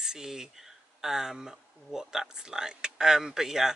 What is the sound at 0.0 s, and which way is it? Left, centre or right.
Speech, centre.